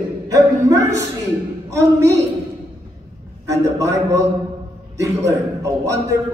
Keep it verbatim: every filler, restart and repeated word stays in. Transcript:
Have mercy on me. And the Bible declared a wonderful